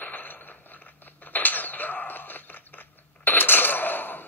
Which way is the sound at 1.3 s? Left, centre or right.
Left.